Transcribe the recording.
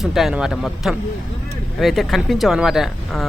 ఉంటాయన్నమాట మొత్తం. అవైతే కనిపించవు అనమాట.